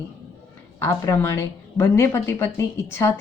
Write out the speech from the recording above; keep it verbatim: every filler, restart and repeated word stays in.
આ પ્રમાણે બંને પતિ પત્ની ઈચ્છાથી.